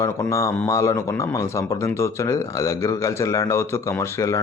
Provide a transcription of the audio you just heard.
అనుకున్నా, అమ్మాలనుకున్నా మనల్ని సంప్రదించవచ్చు అనేది. అది అగ్రికల్చర్ ల్యాండ్ అవ్వచ్చు, కమర్షియల్ ల్యాండ్.